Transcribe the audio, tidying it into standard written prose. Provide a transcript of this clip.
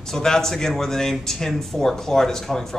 So that's again where the name tin 4 chloride is coming from.